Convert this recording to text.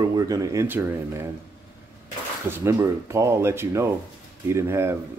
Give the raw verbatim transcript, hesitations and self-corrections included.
We're gonna enter in, man. Because remember, Paul let you know he didn't have